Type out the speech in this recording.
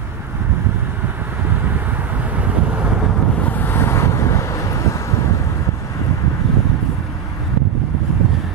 (no speech)